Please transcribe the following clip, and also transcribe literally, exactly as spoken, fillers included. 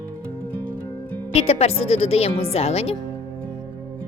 І тепер сюди додаємо зелень.